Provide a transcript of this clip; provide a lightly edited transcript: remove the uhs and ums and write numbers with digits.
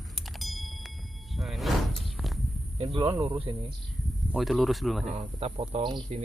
Nah, ini duluan lurus ini. Oh, itu lurus dulu Mas. Nah, kita potong di sini.